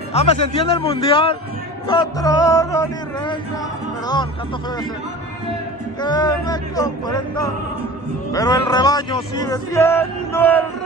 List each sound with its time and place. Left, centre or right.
0.1 s a man's voice: centre
5.9 s a man's voice: centre